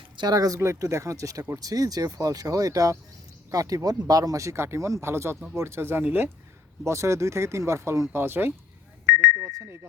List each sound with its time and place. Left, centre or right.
0.2 s speech: right
0.6 s speech: right
6.0 s speech: right
6.8 s speech: right